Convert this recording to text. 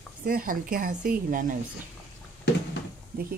इसे हल्के हाथ से ही हिलाना है उसे। देखिए।